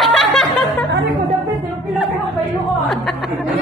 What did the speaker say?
Ari ko dapat pila ka bayluon.